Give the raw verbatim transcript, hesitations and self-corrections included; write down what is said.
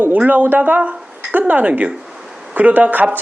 올라오다가 끝나는 겨. 그러다 갑자기.